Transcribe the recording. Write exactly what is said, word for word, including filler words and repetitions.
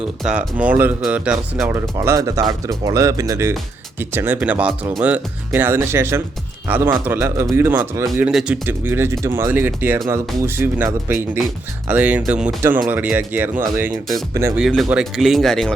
മുകളിലൊരു ടെറസിന്റെ അവിടെ ഒരു ഹോള്, അതിന്റെ താഴത്തൊരു ഹോള്, പിന്നെ ഒരു കിച്ചണ്, പിന്നെ ബാത്റൂം. പിന്നെ അതിന് ശേഷം അത് മാത്രമല്ല, വീട് മാത്രമല്ല, വീടിന്റെ ചുറ്റും വീടിന്റെ ചുറ്റും മതിൽ കെട്ടിയായിരുന്നു. അത് പൂശി, പിന്നെ അത് പെയിൻറ്റ്. അത് കഴിഞ്ഞിട്ട് മുറ്റം നമ്മൾ റെഡിയാക്കിയായിരുന്നു. അത് കഴിഞ്ഞിട്ട് പിന്നെ വീട്ടിൽ കുറേ കിളിയും കാര്യങ്ങളൊക്കെ.